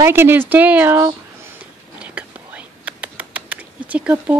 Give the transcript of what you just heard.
Wagging his tail. What a good boy. It's a good boy.